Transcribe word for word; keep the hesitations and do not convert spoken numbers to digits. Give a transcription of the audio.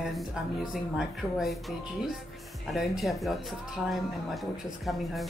And I'm using microwave veggies. I don't have lots of time, and my daughter's coming home.